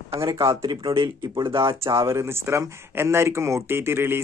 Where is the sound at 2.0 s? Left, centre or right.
Right.